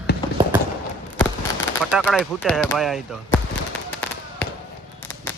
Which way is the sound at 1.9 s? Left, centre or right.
Centre.